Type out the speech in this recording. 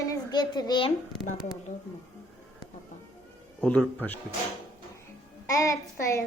Getireyim. Baba olur mu? Baba. Olur paşa. Evet sayın.